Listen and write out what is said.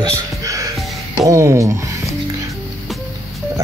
Boom.